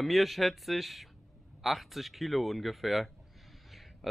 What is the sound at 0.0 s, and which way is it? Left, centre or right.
A man's voice, centre.